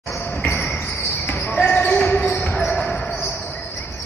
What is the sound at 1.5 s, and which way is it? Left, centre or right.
Basketball bounce, left.